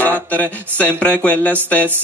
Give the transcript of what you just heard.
Battere sempre quelle stesse.